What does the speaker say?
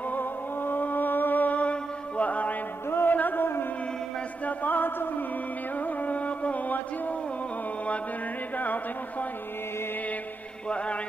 وأعدوا لهم ما استطعتم من قوة ومن رباط الخيل.